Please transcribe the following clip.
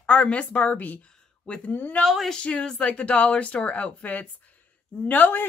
Our Miss Barbie with no issues like the dollar store outfits, no